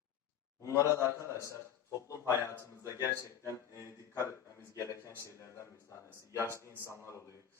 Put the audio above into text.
Bunlara da arkadaşlar toplum hayatımızda gerçekten dikkat etmemiz gereken şeylerden bir tanesi. Yaşlı insanlar oluyor.